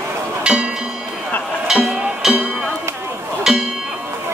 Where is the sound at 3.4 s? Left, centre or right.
Centre.